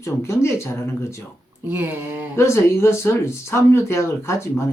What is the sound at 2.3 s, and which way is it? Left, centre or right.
Speech, left.